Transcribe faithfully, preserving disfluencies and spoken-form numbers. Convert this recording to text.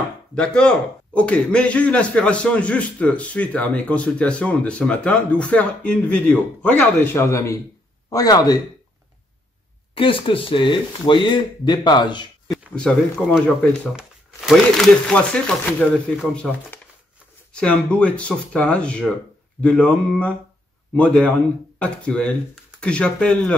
D'accord? Ok, mais j'ai eu l'inspiration juste suite à mes consultations de ce matin de vous faire une vidéo. Regardez, chers amis, regardez. Qu'est-ce que c'est? Vous voyez, des pages. Vous savez comment j'appelle ça? Vous voyez, il est froissé parce que j'avais fait comme ça. C'est un bouée de sauvetage de l'homme moderne, actuel, que j'appelle